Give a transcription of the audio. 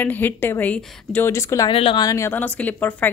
Hit है भाई, जो जिसको लाइनर लगाना नहीं आता ना उसके लिए परफेक्ट।